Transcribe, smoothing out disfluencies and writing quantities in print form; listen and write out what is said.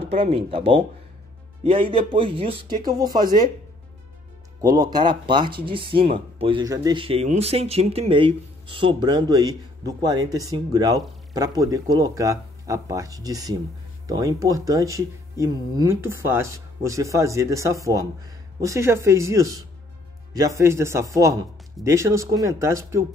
Para mim, tá bom? E aí depois disso, o que que eu vou fazer? Colocar a parte de cima, pois eu já deixei 1,5 centímetro sobrando aí do 45 graus para poder colocar a parte de cima. Então é importante e muito fácil você fazer dessa forma. Você já fez isso? Já fez dessa forma? Deixa nos comentários, porque eu